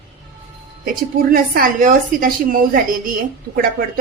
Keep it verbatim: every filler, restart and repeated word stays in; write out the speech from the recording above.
त्याची पूर्ण साल व्यवस्थित अशी मऊ झालेली आहे, तुकडा पडतो.